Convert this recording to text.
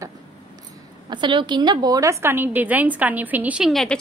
అసలు కింద బోర్డర్స్ కానీ డిజైన్స్ కానీ ఫినిషింగ్ అయితే.